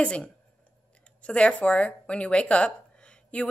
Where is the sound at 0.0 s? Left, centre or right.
Centre.